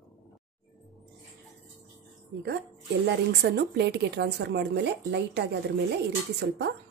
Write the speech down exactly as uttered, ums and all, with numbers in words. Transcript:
ಈಗ ಎಲ್ಲ ರಿಂಗ್ಸನ್ನು ಪ್ಲೇಟ್ಗೆ ಟ್ರಾನ್ಸ್ಫರ್ ಮಾಡಿದ್ಮೇಲೆ ಲೈಟಾಗಿ ಅದ್ರ ಮೇಲೆ ಈ ರೀತಿ ಸ್ವಲ್ಪ.